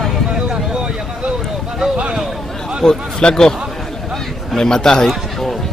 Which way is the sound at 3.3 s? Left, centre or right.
Centre.